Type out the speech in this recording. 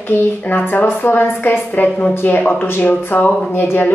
Na celoslovenské stretnutie otužilcov v nedeľu.